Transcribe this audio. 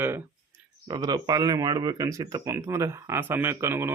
ಅದರ ಪಾಲನೆ ಮಾಡ್ಬೇಕು ಅನ್ಸಿತ್ತಪ್ಪ ಅಂತಂದ್ರೆ ಆ ಸಮಯಕ್ಕೆ ಅನುಗುಣವಾಗಿ.